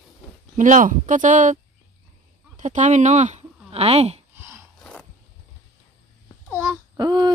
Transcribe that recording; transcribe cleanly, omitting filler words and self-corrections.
Mình lo có cho thà mình nó ai.